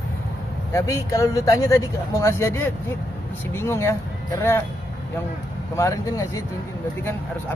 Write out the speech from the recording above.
Tapi kalau lu tanya tadi mau ngasih hadiah, dia masih bingung ya. Karena yang kemarin kan ngasih cincin, berarti kan harus.